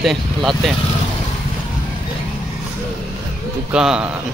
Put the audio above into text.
लाते हैं दुकान।